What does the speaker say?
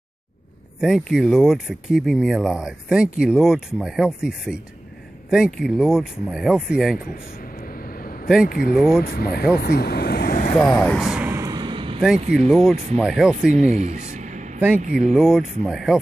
Thank you, Lord, for keeping me alive. Thank you, Lord, for my healthy feet. Thank you, Lord, for my healthy ankles. Thank you, Lord, for my healthy thighs. Thank you, Lord, for my healthy knees. Thank you, Lord, for my healthy